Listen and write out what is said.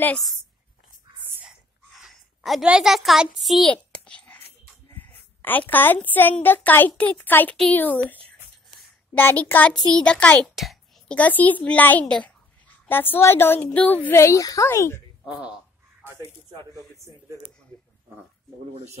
Less. Otherwise, I can't see it. I can't send the kite to you. Daddy can't see the kite because he's blind. That's why I don't do very high. ఆహా. డబ్బులు కూడా.